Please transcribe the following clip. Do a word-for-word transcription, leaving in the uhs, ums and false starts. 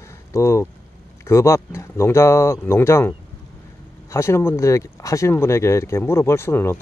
또 그 밭 농장, 농장 하시는 분들에게, 하시는 분에게 이렇게 물어볼 수는 없.